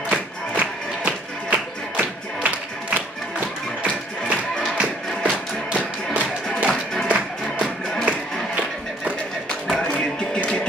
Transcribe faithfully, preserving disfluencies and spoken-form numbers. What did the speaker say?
Gotta get, get, get, get.